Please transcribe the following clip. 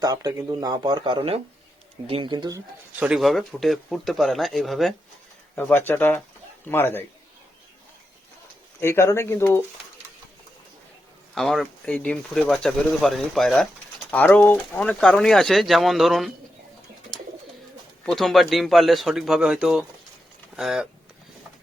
তাপটা কিন্তু না পাওয়ার কারণেও ডিম কিন্তু সঠিকভাবে ফুটতে পারে না, এইভাবে বাচ্চাটা মারা যায়। এই কারণে কিন্তু আমার এই ডিম ফুটে বাচ্চা বেরোতে পারেনি পায়রার। আরও অনেক কারণই আছে, যেমন ধরুন প্রথমবার ডিম পারলে সঠিকভাবে হয়তো।